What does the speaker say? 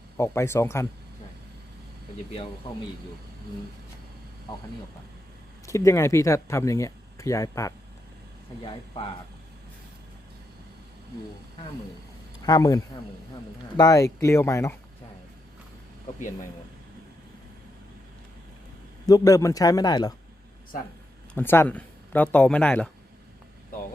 ออกไปสองคัน ใช่ก็จะเบียวเข้ามาอีกอยู่เอาคันนี้ออกก่อน คิดยังไงพี่ถ้าทำอย่างเงี้ย ขยายปาก ขยายปาก อยู่50,000 50,000 50,000 55,000 ได้เกลียวใหม่เนาะ ใช่ ก็เปลี่ยนใหม่หมด ลูกเดิมมันใช้ไม่ได้เหรอ สั้น มันสั้น เราต่อไม่ได้เหรอ ต่อ